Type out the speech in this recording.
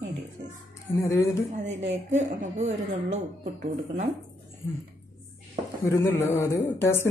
Medium size. ഇനി അത് കഴിഞ്ഞിട്ട് അതിലേക്ക് നമുക്ക് ഒരു നുള്ളു ഉപ്പിട്ട് കൊടുക്കണം. ഒരു നുള്ളു, അത് ടേസ്റ്റ്.